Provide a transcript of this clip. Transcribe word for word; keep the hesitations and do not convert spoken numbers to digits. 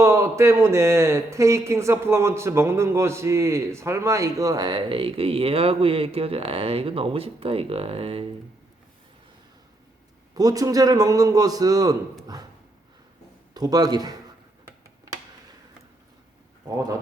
때문에 taking supplements 먹는 것이 설마 이거 에이, 이거 얘하고 얘 이렇게 하죠. 에이, 이거 너무 쉽다 이거. 에이. 보충제를 먹는 것은 도박이래. 어, 나도.